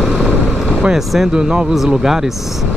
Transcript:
Conhecendo novos lugares.